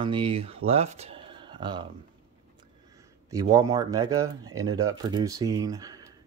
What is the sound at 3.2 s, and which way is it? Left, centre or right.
Speech, centre.